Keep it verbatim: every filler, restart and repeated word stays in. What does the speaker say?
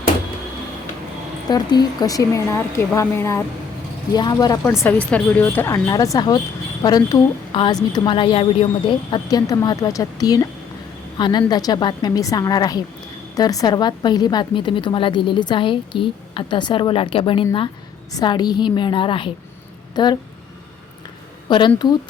तर ती कशी मिळणार, केव्हा मिळणार यावर आपण सविस्तर व्हिडिओ तर आणणारच आहोत, परंतु आज मी तुम्हाला या व्हिडिओमध्ये अत्यंत महत्त्वाच्या तीन आनंदाच्या बातम्या मी सांगणार आहे. तर सर्वात पहिली बातमी तर मी तुम्हाला दिलेलीच आहे की आता सर्व लाडक्या बहिणींना साडी ही मिळणार आहे. तर परंतु.